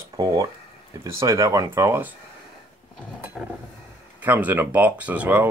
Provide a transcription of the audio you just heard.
Port. If you see that one, fellas, comes in a box as well.